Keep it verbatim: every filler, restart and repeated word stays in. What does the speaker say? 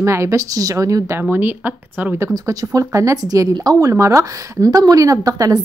باش تشجعوني وتدعموني أكثر. وإذا كنتم كتشوفوا القناة ديالي لأول مرة انضموا لينا بالضغط على.